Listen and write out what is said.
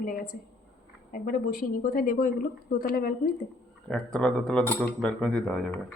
মিলে গেছে, একবারে বসিয়ে নি। কোথায় দেবো এগুলো? দোতলা ব্যালকনিতে? একতলা দোতলা দুটো ব্যালকনিতে দেওয়া যাবে।